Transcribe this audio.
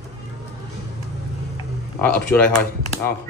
Đó, ụp vô đây thôi, đúng không?